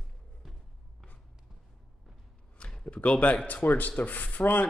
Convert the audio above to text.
If we go back towards the front,